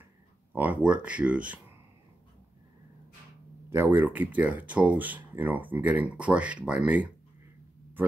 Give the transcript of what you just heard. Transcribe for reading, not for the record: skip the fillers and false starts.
Or work shoes. That way it'll keep their toes, you know, from getting crushed by me. For